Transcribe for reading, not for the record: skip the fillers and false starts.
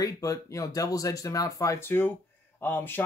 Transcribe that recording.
But, you know, Devils edged them out 5-2.